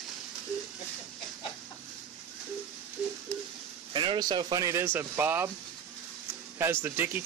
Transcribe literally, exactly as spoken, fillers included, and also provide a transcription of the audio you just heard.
I notice how funny it is that Bob has the Dicky.